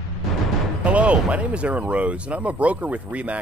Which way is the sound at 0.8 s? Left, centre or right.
Right.